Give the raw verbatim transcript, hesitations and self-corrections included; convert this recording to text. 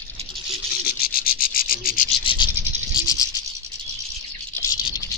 (no speech)